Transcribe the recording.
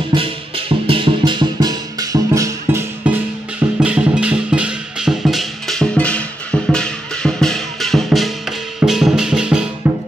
(no speech)